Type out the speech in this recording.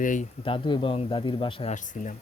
এই দাদু এবং দাদির বাসায় আসছিলাম।